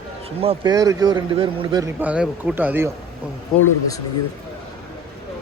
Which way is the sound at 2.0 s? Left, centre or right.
Centre.